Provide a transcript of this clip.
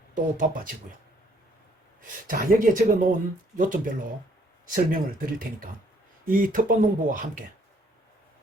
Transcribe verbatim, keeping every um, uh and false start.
또 바빠지고요. 자, 여기에 적어 놓은 요점별로 설명을 드릴 테니까 이 텃밭 농부와 함께.